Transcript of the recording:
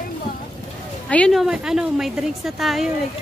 Ayun oh, may drinks na tayo eh.